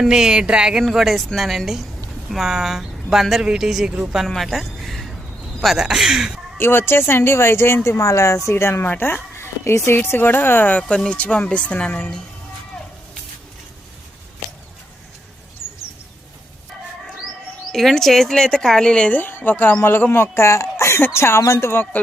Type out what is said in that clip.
కొన్ని డ్రాగన్ కూడా ఇస్తున్నానండి, మా బందర్ VTG group అనమాట. పద ఇవి వచ్చేసండి వైజయంతిమాల సీడ్ అనమాట. ఈ సీడ్స్ కూడా కొన్ని ఇచ్చి పంపిస్తున్నానండి. ఇవన్నీ చేతిలో అయితే ఖాళీ లేదు. ఒక ములగ మొక్క, చామంతి మొక్కలు.